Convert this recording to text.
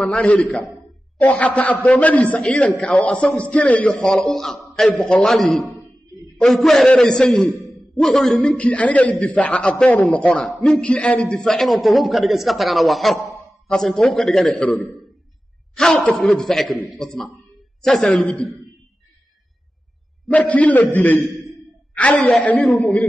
Kumanaan heli kara oo xataa addoommadiisa ciidanka ah oo asagu iska leeyo xoolo u ah ay boqolaal yihiin oy ku hareeraysan yihiin. Wuxuu yidhi ninkii aniga i difaaca addoonu noqonaa, ninkii aan idifaacin oonta hubka dhiga iska tagana waa xor. Taas inta hubka dhiga inay xoroobin, hal qof ima difaaci karo yidhi Cuthmaan. Saasaana lagu dilay. Markii la dilay Cali yaa amiirulmu'miniin.